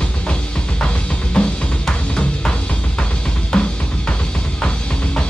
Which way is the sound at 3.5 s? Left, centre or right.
Left.